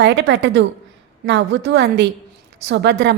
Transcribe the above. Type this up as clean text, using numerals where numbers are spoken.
బయట పెట్టదు నవ్వుతూ అంది సుభద్రమ్మ.